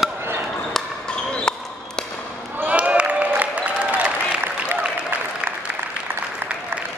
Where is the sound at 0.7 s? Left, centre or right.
Centre.